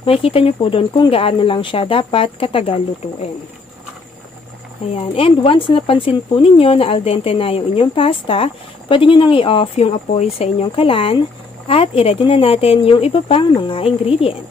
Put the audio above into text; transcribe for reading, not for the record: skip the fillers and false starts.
Makikita nyo po doon kung gaano lang siya dapat katagal lutuin. Ayan. And once napansin po ninyo na al dente na yung inyong pasta, pwede nyo nang i-off yung apoy sa inyong kalan at i-ready na natin yung iba pang mga ingredients.